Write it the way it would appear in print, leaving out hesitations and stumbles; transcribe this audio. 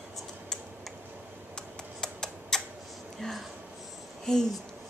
Hey.